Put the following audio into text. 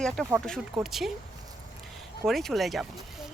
একটা ফটোশ্যুট করছি, করেই চলে যাব।